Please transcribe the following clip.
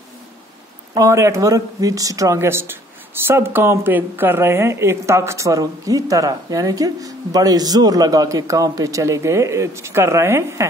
Are at work with strongest, सब काम पे कर रहे हैं एक ताकतवर की तरह, यानी कि बड़े जोर लगा के काम पे चले गए कर रहे हैं।